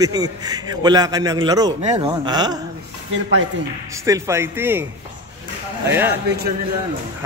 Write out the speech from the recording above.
Wala ka ng laro. Meron. Ha? Still fighting. Still fighting. Ayan. Picture nila, ano.